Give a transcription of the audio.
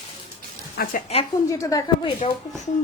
আচ্ছা, এখন যেটা দেখাবো এটাও খুব সুন্দর।